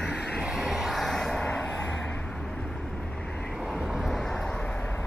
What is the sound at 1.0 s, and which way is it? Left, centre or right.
Vehicle, centre.